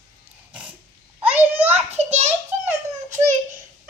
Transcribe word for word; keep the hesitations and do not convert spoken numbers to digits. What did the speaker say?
ओय मोठी द्यायची ना मग.